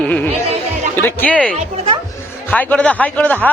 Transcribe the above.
এটা কে? হাই করে দাও, হাই করে দাও।